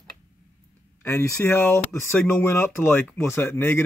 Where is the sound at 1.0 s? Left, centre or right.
Left.